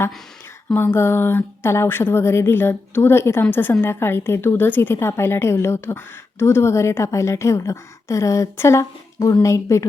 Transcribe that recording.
मग त्याला औषध वगैरे दिलं. दूध येत आमचं संध्याकाळी, ते दूधच इथे तापायला ठेवलं होतं. दूध वगैरे तापायला ठेवलं. तर चला, गुड नाईट, भेटू.